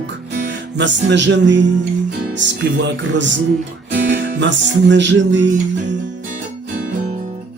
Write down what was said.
Наснажений співак розлук, наснажений.